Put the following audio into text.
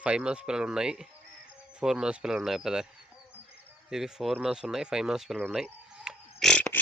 5 months పిల్లలు ఉన్నాయి, 4 months పిల్లలు ఉన్నాయి బ్రదర్. ఇవి 4 మంత్స్ ఉన్నాయి, 5 మంత్స్ పిల్లలు ఉన్నాయి.